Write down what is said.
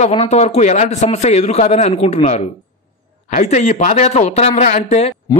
ఉన్నంత వరకు ఎలాంటి సమస్య ఎదురుకాదని అనుకుంటున్నారు. అయితే ఈ పాదయాత్ర ఉత్తరాంధ్ర అంటే